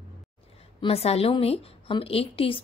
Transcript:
मसालों में हम 1 टीस्पून।